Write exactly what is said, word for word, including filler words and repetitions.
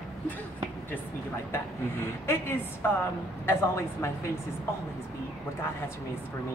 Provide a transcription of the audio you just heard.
Just speaking like that. Mm-hmm. It is, um, as always, my face is always be what God has for me is for me.